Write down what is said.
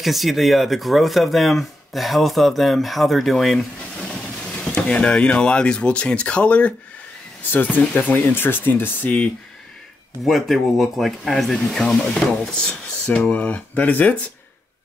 You can see the growth of them, the health of them, how they're doing. And you know, a lot of these will change color. So it's definitely interesting to see what they will look like as they become adults. So that is it.